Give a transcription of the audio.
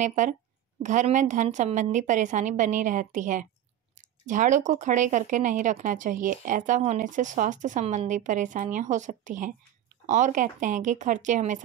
पर घर में धन संबंधी परेशानी बनी रहती है। झाड़ू को खड़े करके नहीं रखना चाहिए, ऐसा होने से स्वास्थ्य संबंधी परेशानियां हो सकती हैं। और कहते हैं कि खर्चे हमेशा।